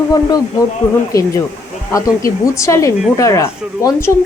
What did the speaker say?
Vote গ্রহণ কেন্দ্র। আতঙ্কে বুথ ছাড়লেন ভোটাররা। পঞ্চম।